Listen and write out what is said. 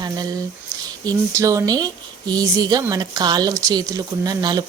Channel. ఇంట్లోనే ఈజీగా మన కాళ్ళకు చేతులకున్న నలుపు.